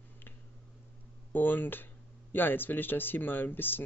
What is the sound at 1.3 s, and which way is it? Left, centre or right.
Speech, left.